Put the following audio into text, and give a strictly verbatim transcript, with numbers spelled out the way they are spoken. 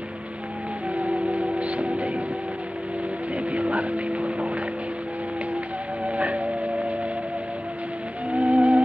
Someday, maybe a lot of people will know what I mean.